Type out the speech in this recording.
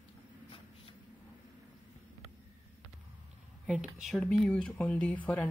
It should be used only for